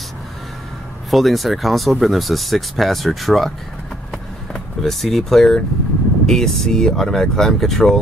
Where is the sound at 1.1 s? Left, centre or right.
Centre.